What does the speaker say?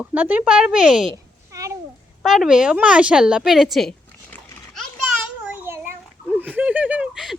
না তুমি পারবে? পারবে। ও মাশাল্লাহ, পেরেছে।